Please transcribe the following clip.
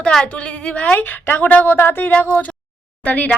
কোথায় তুলি দিদি ভাই? ডাকো ডাকো, তাড়াতাড়ি ডাকো, তাড়াতাড়ি।